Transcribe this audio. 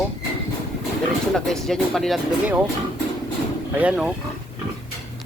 Diretso na guys dyan yung kanilang dumi oh. Ayan oh.